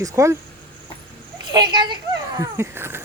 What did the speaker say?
খোল। ঠিক আছে।